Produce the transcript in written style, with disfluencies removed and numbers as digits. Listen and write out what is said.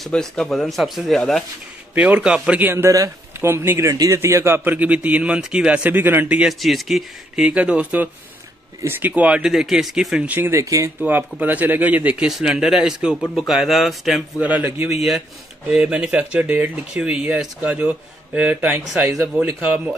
इसका वजन सबसे ज़्यादा है, प्योर कॉपर के अंदर है। कंपनी गारंटी देती है कॉपर की भी 3 मंथ की, वैसे भी गारंटी है इस चीज़ की। ठीक है दोस्तों, इसकी क्वालिटी देखिए, इसकी फिनिशिंग देखें तो आपको पता चलेगा। ये देखिए सिलेंडर है, इसके ऊपर बाकायदा स्टैंप वगैरह लगी हुई है, मैन्युफैक्चर डेट लिखी हुई है, इसका जो टैंक साइज है वो लिखा।